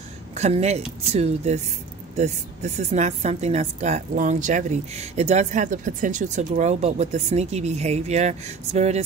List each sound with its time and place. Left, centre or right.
0.3 s a woman's voice: right